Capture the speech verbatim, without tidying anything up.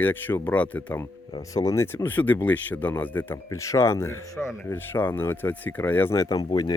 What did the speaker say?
Якщо брати там е, Солониці, ну сюди ближче до нас, де там Вільшани, Вільшани. Вільшани, оці, оці краї. Я знаю, там бойня.